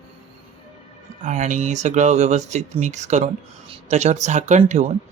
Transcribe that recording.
आणि सगळं व्यवस्थित मिक्स करून त्याच्यावर झाकण ठेवून.